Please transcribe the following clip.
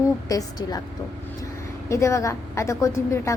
खूप टेस्टी लागतो. इथे बघा, आता कोथिंबीर.